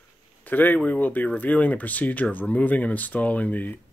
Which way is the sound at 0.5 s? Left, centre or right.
Left.